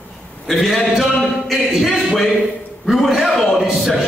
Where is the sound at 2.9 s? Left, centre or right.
Centre.